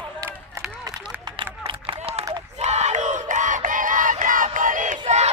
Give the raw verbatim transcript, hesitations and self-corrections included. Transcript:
Salutate la capolista!